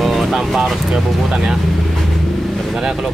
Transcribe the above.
Tanpa harus kebubutan ya. Sebenarnya kalau